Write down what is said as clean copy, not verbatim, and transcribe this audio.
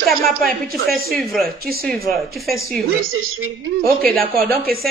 Ta map et puis tu fais suivre, tu fais suivre. Oui, c'est suivi. Ok, d'accord. Donc, essaie.